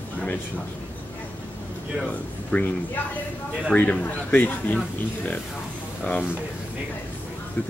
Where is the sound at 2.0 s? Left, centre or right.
Centre.